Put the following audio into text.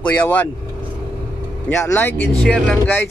Kuyawan. Nya like and share lang, guys.